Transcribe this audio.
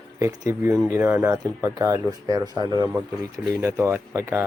Effective yung ginawa natin pagkalos, pero sana nga magtuloy-tuloy na to at pagka.